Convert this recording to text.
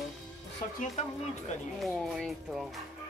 O Soquinha tá muito carinhoso. Muito.